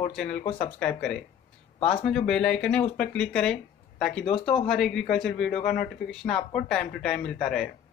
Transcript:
और चैनल को सब्सक्राइब करें। पास में जो बेल आइकन है उस पर क्लिक करें ताकि दोस्तों हर एग्रीकल्चर वीडियो का नोटिफिकेशन आपको time to time मिलता रहे।